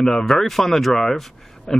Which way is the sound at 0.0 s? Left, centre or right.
Centre.